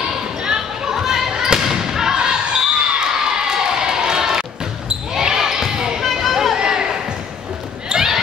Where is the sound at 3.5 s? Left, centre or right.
Right.